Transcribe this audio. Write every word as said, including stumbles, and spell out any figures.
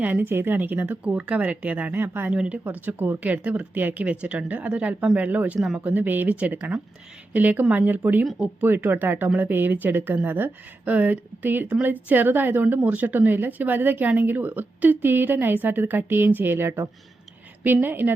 ഞാൻ ചെയ്ത് കാണിക്കുന്നത് കൂർക്ക വരട്ടിയതാണ്. അപ്പോൾ അതിന് വേണ്ടിയിട്ട് കുറച്ച് കൂർക്ക എടുത്ത് വൃത്തിയാക്കി വെച്ചിട്ടുണ്ട്. അതൊരല്പം വെള്ളം ഒഴിച്ച് നമുക്കൊന്ന് വേവിച്ചെടുക്കണം. ഇതിലേക്ക് മഞ്ഞൾപ്പൊടിയും ഉപ്പും ഇട്ട് കൊടുത്താട്ടോ നമ്മൾ വേവിച്ചെടുക്കുന്നത്. തീ നമ്മൾ ചെറുതായതുകൊണ്ട് മുറിച്ചിട്ടൊന്നുമില്ല. പക്ഷേ വലുതൊക്കെ ആണെങ്കിൽ ഒത്തിരി തീരെ നൈസായിട്ട് ഇത് കട്ട് ചെയ്യുകയും ചെയ്യില്ല കേട്ടോ. പിന്നെ ഇതിനകത്ത്.